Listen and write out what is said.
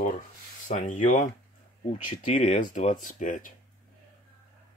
Sanyo U4S25.